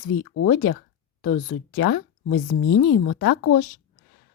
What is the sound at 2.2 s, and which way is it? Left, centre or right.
Speech, left.